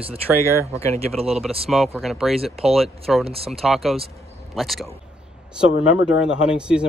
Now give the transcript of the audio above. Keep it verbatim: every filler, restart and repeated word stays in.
The Traeger, we're gonna give it a little bit of smoke. We're gonna braise it, pull it, throw it in some tacos. Let's go. So remember during the hunting season,